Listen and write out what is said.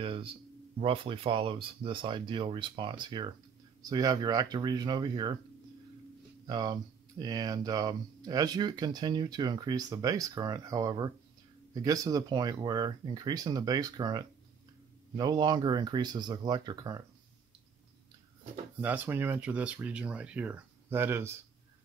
Roughly follows this ideal response here. So you have your active region over here. As you continue to increase the base current, however, it gets to the point where increasing the base current no longer increases the collector current. And that's when you enter this region right here. That is,